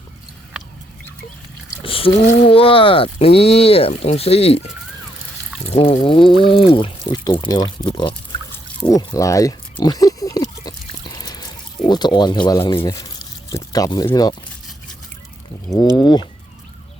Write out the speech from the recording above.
สวด นี่ มันต้องซี่ โอ้โห อุ้ย ตกเนี่ยวะ ดูก่อน โอ้ หลาย โอ้ สะออนแถวบ้านหลังนี้ไง เป็นกำเลยพี่น้อง โอ้โห